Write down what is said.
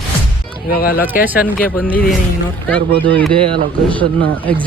ಇವಾಗ ಲೊಕೇಶನ್ಗೆ ಬಂದಿದ್ದೀನಿ, ನೋಡ್ತಾ ಇರ್ಬೋದು, ಇದೇ ಲೊಕೇಶನ್.